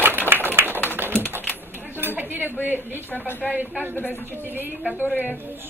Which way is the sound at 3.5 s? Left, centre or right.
Right.